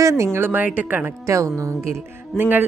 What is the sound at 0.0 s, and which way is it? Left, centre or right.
Speech, right.